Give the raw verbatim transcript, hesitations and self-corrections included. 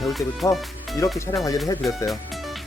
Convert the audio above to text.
배울 때부터 이렇게 차량 관리를 해드렸어요.